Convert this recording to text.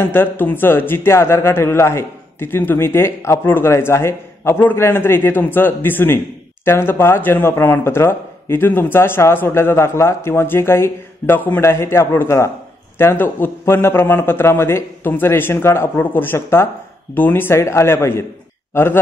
नंतर तुमचं जिथे आधार कार्ड ठेवलेलं आहे तिथून तुम्ही ते अपलोड करायचं आहे. अपलोड केल्यानंतर इथे तुमचं दिसून येईल. त्यानंतर पहा जन्म प्रमाणपत्र, इथून तुमचा शाळा सोडल्याचा दाखला किंवा जे काही डॉक्युमेंट आहे ते अपलोड करा. त्यानंतर उत्पन्न प्रमाणपत्रामध्ये तुमचं ration card upload करू शकता, दोन्ही साईड आल्या पाहिजेत. अर्ज.